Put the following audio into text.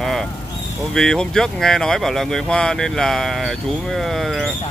Vì hôm trước nghe nói bảo là người Hoa nên là chú.